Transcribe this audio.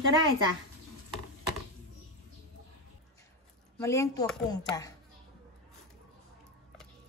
ก็ได้จ้ะ มาเรียงตัวกุ้งจ้ะ